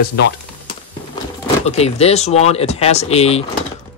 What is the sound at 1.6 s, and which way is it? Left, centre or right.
Speech, centre.